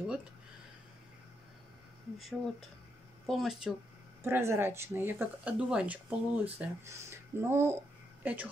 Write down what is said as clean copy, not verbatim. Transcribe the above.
Вот еще вот полностью прозрачная. Я как одуванчик, полулысая. Но я что